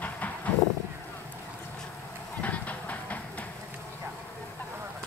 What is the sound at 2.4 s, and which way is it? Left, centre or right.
Vehicle, centre.